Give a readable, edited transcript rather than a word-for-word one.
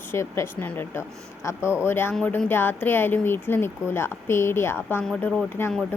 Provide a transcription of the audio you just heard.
പ്രശ്നമുണ്ട് കേട്ടോ. അപ്പോൾ അങ്ങോട്ടും രാത്രിയായാലും വീട്ടിൽ നിൽക്കില്ല, പേടിയാണ്. അപ്പോൾ അങ്ങോട്ട് റോട്ടിന് അങ്ങോട്ടും.